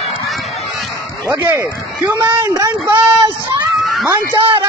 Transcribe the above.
Okay, human run fast. Mancha.